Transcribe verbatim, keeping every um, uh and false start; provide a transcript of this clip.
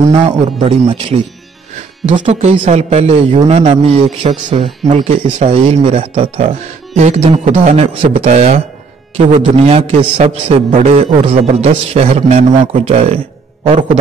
यूना और बड़ी मछली। दोस्तों, कई साल पहले यूना नामी एक शख्स मुल्क इसराइल में रहता था। एक दिन खुदा ने उसे बताया कि वो दुनिया के सबसे बड़े और ज़बरदस्त शहर नैनवा को जाए और खुदा।